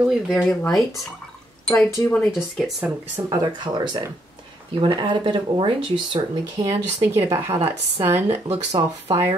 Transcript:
Really very light, but I do want to just get some other colors in. If you want to add a bit of orange, you certainly can. Just thinking about how that sun looks all fiery.